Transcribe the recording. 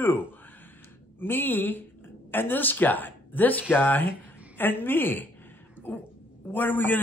Me and this guy, this guy and me. What are we going to